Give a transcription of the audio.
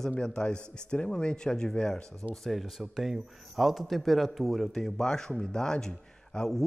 Ambientais extremamente adversas, ou seja, se eu tenho alta temperatura, eu tenho baixa umidade, o